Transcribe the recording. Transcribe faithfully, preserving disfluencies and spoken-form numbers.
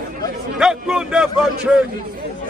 That will never change.